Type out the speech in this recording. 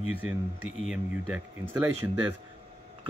Using the EmuDeck installation. There's